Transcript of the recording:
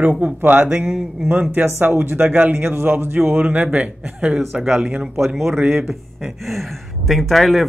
Preocupada em manter a saúde da galinha dos ovos de ouro, né, bem? Essa galinha não pode morrer, bem. Tentar levar.